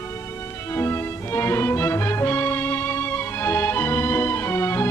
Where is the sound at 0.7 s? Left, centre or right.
Left.